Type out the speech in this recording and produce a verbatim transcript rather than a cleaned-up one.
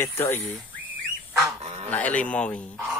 Wedok iki. Anake lima wingi.